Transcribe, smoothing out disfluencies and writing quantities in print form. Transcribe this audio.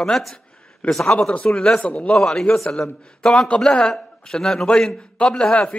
لصحابة رسول الله صلى الله عليه وسلم. طبعا قبلها عشان نبين، قبلها في.